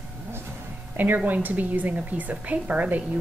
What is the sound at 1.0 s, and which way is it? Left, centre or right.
A woman's voice, right.